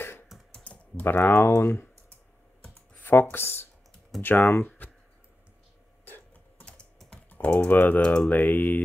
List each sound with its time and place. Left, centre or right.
0.7 s speech: left
3.0 s speech: left
6.6 s typing: centre
7.2 s speech: left